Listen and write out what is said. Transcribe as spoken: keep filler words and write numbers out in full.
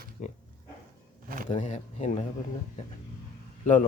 นี่ ตัวนี้ครับเห็นไหมครับเพื่อนๆเนี่ย เรา